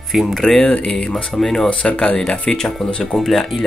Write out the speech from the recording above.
FilmRed, más o menos cerca de las fechas cuando se cumpla y